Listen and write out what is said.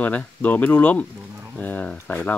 นะโดดไม่รู้ล้ม ใส่เหล้า